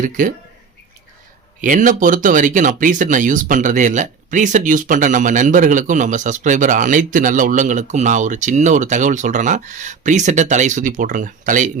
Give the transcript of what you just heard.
இருக்குது. என்னை பொறுத்த வரைக்கும் நான் ப்ரீசெட் நான் யூஸ் பண்ணுறதே இல்லை. ப்ரீசெட் யூஸ் பண்ணுற நம்ம நண்பர்களுக்கும் நம்ம சப்ஸ்கிரைபர் அனைத்து நல்ல உள்ளங்களுக்கும் நான் ஒரு சின்ன ஒரு தகவல் சொல்கிறேன்னா, ப்ரீசெட்டை தலையை சுற்றி போட்டுருங்க. தலை.